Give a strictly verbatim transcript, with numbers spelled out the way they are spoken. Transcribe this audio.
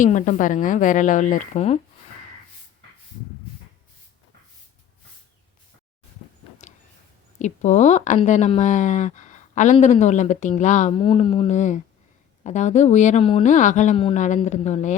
மட்டும் பாருங்கள், வேறு லெவலில் இருக்கும். இப்போது அந்த நம்ம அளந்திருந்தோம்ல பார்த்தீங்களா, மூணு மூணு, அதாவது உயரம் மூணு அகலம் மூணு அளந்திருந்தோம் இல்லையா?